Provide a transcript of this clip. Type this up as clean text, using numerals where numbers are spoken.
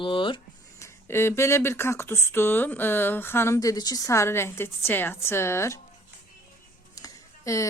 Olur. Belə bir kaktusdur. Xanım dedi ki, sarı rəngdə çiçək açır.